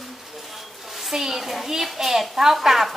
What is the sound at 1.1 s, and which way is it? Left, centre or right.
A child's voice, centre.